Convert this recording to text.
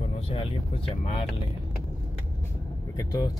Conoce a alguien, pues llamarle, porque todo está.